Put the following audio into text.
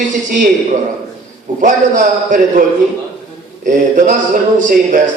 Цієї програми. Буквально напередодні до нас звернувся інвестор.